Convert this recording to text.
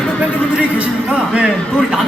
밴드분들이 계시니까 네. 또 우리.